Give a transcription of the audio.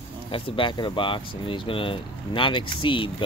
That's the back of the box, and he's gonna not exceed the